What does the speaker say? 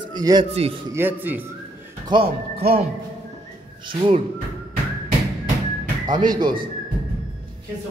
Jetzt ich. Komm, komm. Schwul. Amigos.